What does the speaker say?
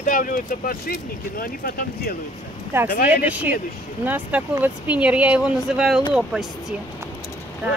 Выдавливаются подшипники, но они потом делаются. Так, Давай следующий. У нас такой вот спиннер, я его называю лопасти.